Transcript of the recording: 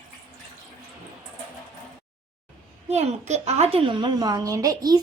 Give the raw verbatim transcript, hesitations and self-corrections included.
ഇനി നമുക്ക് ആദ്യം നമ്മൾ മാങ്ങേന്റെ ഈ